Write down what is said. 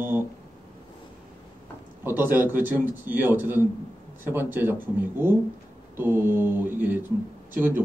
어떠세요? 그 지금 이게 어쨌든 세 번째 작품이고 또 이게 좀 찍은 지.